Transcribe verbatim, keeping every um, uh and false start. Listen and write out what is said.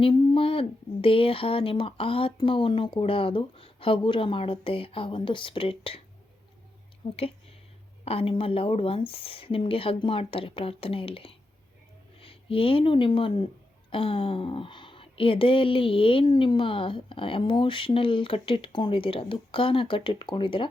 ನಿಮ್ಮ ದೇಹ, ನಿಮ್ಮ ಆತ್ಮವನ್ನು ಕೂಡ ಅದು ಹಗುರ ಮಾಡುತ್ತೆ ಆ ಒಂದು ಸ್ಪಿರಿಟ್. ಓಕೆ, ಆ ನಿಮ್ಮ ಲವ್ಡ್ ಒನ್ಸ್ ನಿಮಗೆ ಹಗ್ ಮಾಡ್ತಾರೆ ಪ್ರಾರ್ಥನೆಯಲ್ಲಿ. ಏನು ನಿಮ್ಮ ಎದೆಯಲ್ಲಿ ಏನು ನಿಮ್ಮ ಎಮೋಷ್ನಲ್ ಕಟ್ಟಿಟ್ಕೊಂಡಿದ್ದೀರ, ದುಃಖನ ಕಟ್ಟಿಟ್ಕೊಂಡಿದ್ದೀರ.